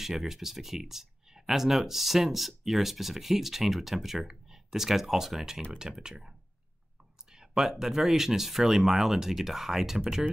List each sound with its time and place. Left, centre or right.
0.0 s speech: centre
7.3 s a sound: centre
7.8 s speech: centre